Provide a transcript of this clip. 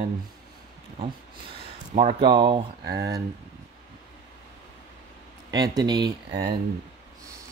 And Marco and Anthony and.